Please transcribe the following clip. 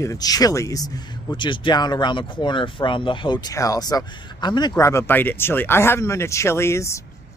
To the Chili's, which is down around the corner from the hotel. So I'm going to grab a bite at Chili's. I haven't been to Chili's.